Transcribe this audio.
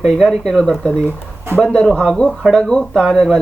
ಕೈಗಾರಿಕೆಗಳು ಬರ್ತದೆ, ಬಂದರು ಹಾಗೂ ಹಡಗು ತಾಣಗಳಲ್ಲಿ.